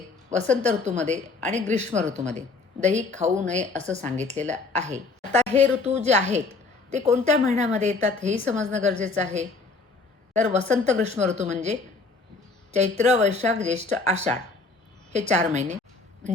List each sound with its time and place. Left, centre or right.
0.3 s speech: right
15.3 s speech: right